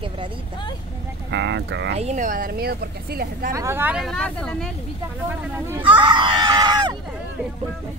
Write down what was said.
Quebradita. Ah, cabal. Ahí me va a dar miedo porque así les agarro. Agarren la parte de la Nelly. La parte de la Nelly. ¡Ah!